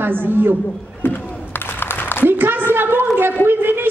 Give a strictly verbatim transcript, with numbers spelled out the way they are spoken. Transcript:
Kazi hiyo ni kazi ya bunge kuidhinisha.